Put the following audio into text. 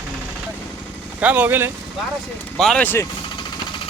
काय भाव गेले? 1200. 1200.